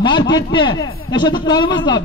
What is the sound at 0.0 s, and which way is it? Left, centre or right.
A man's voice, centre.